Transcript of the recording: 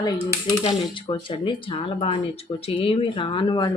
ఈజీగా నేర్చుకోవచ్చు అండి, చాలా బాగా నేర్చుకోవచ్చు. ఏమి రాని వాళ్ళు.